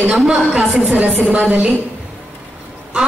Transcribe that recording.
ನಮ್ಮ ಕಾಸಿನ ಸರ ಸಿನಿಮಾದಲ್ಲಿ.